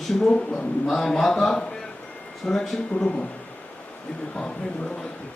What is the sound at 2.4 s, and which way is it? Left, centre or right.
Speech, centre.